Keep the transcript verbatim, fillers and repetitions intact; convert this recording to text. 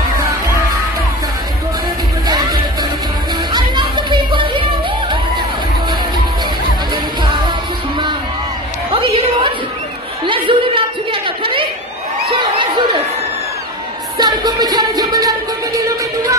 I love the people here. Okay, you know what? Let's do the rap together, can we? Chalo, let's do this. सड़कों पे चलो जब लड़कों के दिलों में।